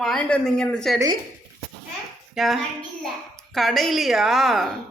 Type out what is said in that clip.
வாங்கிட்டு வந்தீங்க இந்த செடி? கடையிலையா?